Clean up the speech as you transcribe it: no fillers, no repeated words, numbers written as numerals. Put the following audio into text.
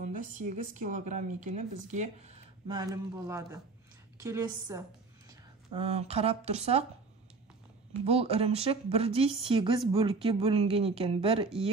Онда 8 килограмм екені бізге мәлім болады. Келесі, қарап тұрсақ, бұл ірімшік бірдей 8 бөлікке бөлінген екен. 1,